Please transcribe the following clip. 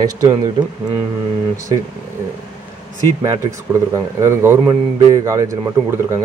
Next வந்துட்டு seat matrix கொடுத்துருக்காங்க. அதாவது கவர்மெண்ட்டு காலேஜில் மட்டும் கொடுத்துருக்காங்க.